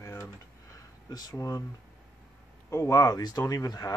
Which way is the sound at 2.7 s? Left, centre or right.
Left.